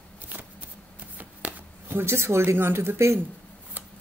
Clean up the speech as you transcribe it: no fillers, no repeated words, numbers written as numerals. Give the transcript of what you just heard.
Just holding on to the pain.